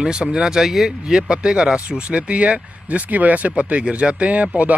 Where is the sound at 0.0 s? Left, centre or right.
Centre.